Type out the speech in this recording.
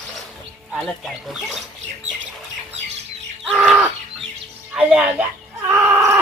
હાલત કાઢતો. અલ્યા.